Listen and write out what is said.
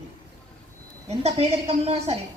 ఎంత పేదరికంలో సరే.